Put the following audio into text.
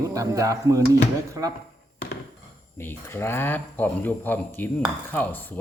ตามอยากมื้อนี้เลยครับ นี่ครับ พร้อมอยู่พร้อมกิน ข้าวสวย